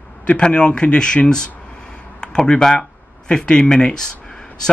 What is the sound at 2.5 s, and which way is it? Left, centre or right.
Speech, centre.